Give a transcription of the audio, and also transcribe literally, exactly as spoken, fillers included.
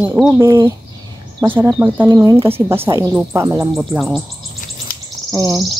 Ube. Masarap magtanim ngayon kasi basa yung lupa, malambot lang oh. Ayan.